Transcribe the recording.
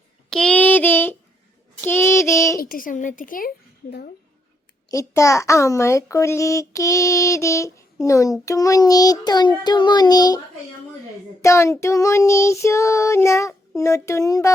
কে রে, কে রে? একটু সামনের দিকে দাও। এটা আমার কলি কে রে? নন্টুমণি, তন্তুমণি, তন্তুমণি সোনা নতুন।